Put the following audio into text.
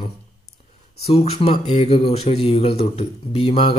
സൂക്ഷ്മ ഏകകോശ ജീവികൾ തൊട്ട്.